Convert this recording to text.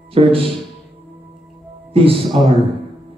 Church, these are